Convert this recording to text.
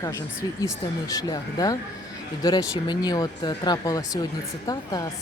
Кажемо, свій істинний шлях. Да? І, до речі, мені от трапила сьогодні цитата.